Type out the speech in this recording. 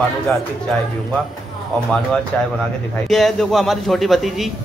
मानू के हाथ की चाय पीऊंगा और मानू आज चाय बना के दिखाई। ये है देखो हमारी छोटी भतीजी।